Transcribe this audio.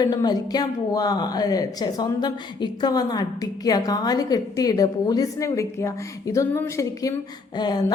പെണ്ണ് മരിക്കാൻ പോവുക, സ്വന്തം ഇക്ക വന്ന് അടിക്കുക, കാല് കെട്ടിയിടുക, പോലീസിനെ വിളിക്കുക, ഇതൊന്നും ശരിക്കും.